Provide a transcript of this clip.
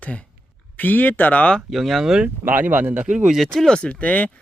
비에 따라 영향을 많이 받는다. 그리고 이제 찔렀을 때.